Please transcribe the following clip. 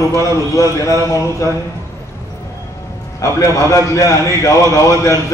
लोकांना रोजगार देणारा माणूस आहे. आपल्या भागातल्या अनेक गावागावातल्या.